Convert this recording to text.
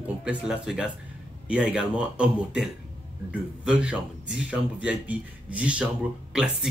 Complexe Las Vegas, il y a également un motel de 20 chambres, 10 chambres VIP, 10 chambres classiques.